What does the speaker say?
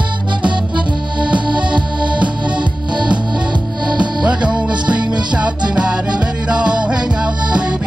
We're gonna scream and shout tonight and let it all hang out. We'll be